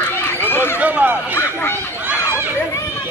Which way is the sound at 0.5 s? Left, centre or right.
Left.